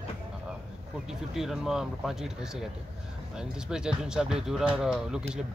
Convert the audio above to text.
40-50 रनमा हाम्रो 5 विकेट खाइसकेको थियो। अनि त्यसपछि चाहिँ जुन हिसाबले जोरा र लोकेशले।